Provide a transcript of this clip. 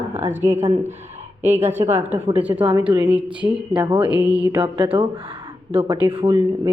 আজকে এই গাছে কয়েকটা ফুটেছে, তো আমি তুলে নিচ্ছি। দেখো এই টবটা তো দোপাটি ফুল।